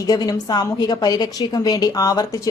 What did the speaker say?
മികവിനും സാമൂഹിക പരിരക്ഷയ്ക്കും വേണ്ടി ആവർത്തിച്ച്.